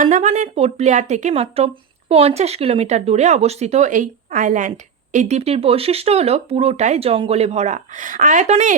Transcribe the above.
আন্দামানের port Blair থেকে মাত্র 50 kilometre দূরে অবস্থিত এই আইল্যান্ড। এই দ্বীপটির বৈশিষ্ট্য হলো পুরোটাই জঙ্গলে ভরা। আয়তনে।